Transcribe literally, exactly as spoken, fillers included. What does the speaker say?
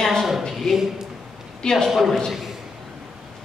प्रयासहरू थिए ती असफल भइसके।